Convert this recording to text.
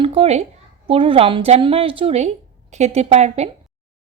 করে পুরো রমজান মাস জুড়েই খেতে পারবেন।